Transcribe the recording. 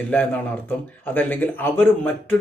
എന്നാണ് അർത്ഥം. അതല്ലെങ്കിൽ അവർ മറ്റൊരു